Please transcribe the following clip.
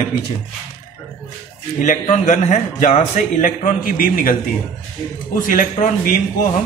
पीछे electron gun है जहां से इलेक्ट्रॉन की बीम निकलती है। उस इलेक्ट्रॉन बीम को हम